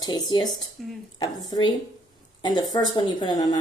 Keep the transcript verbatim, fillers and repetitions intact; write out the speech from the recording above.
Tastiest Mm. of the three. And the first one you put in my mouth.